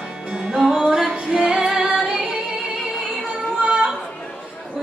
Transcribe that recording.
Lord, I can't even walk.